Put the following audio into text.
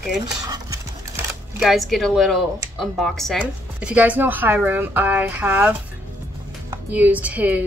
You guys get a little unboxing. If you guys know Hyram, I have used his